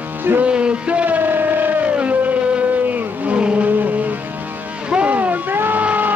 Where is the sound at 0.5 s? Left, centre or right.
Centre.